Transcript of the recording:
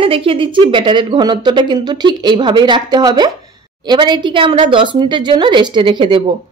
দেখিয়ে দিচ্ছি ব্যাটারের ঘনত্বটা কিন্তু ঠিক এইভাবেই রাখতে হবে। এবার এটিকে আমরা 10 মিনিটের জন্য রেস্টে রেখে দেব।